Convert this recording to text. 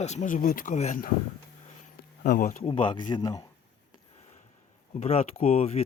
Зараз може буде тако видно. А от, у бак з'єднав. Обратку від.